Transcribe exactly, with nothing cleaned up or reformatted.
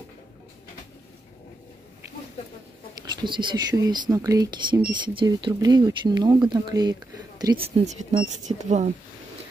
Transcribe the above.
Что здесь еще есть? Наклейки семьдесят девять рублей. Очень много наклеек. тридцать на девятнадцать и два.